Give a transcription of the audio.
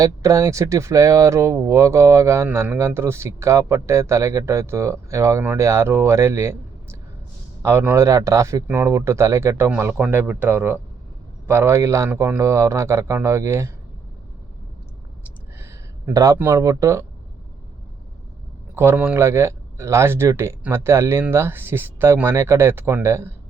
Electronic city flyover ಹೋಗೋವಾಗ ನನಗಂತೂ ಸಿಕ್ಕಾಪಟ್ಟೆ ತಲೆ ಕೆಟ್ಟೋಯ್ತು. ಇವಾಗ ನೋಡಿ 6:30ಲಿ ಅವ್ರು ನೋಡಿದ್ರೆ ಆ ಟ್ರಾಫಿಕ್ ನೋಡ್ಬಿಟ್ಟು ತಲೆ ಕೆಟ್ಟೋಗಿ ಮಲ್ಕೊಂಡೇ ಬಿಟ್ರು ಅವರು. ಪರವಾಗಿಲ್ಲ ಅಂದ್ಕೊಂಡು ಅವ್ರನ್ನ ಕರ್ಕೊಂಡೋಗಿ ಡ್ರಾಪ್ ಮಾಡಿಬಿಟ್ಟು ಕೋರಮಂಗ್ಲಾಗೆ ಲಾಸ್ಟ್ ಡ್ಯೂಟಿ. ಮತ್ತು ಅಲ್ಲಿಂದ ಶಿಸ್ತಾಗಿ ಮನೆ ಕಡೆ ಎತ್ಕೊಂಡೆ.